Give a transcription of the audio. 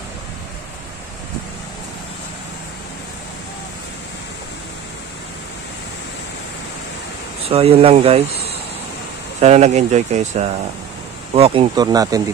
So ayun lang guys. Sana nag-enjoy kayo sa walking tour natin dito.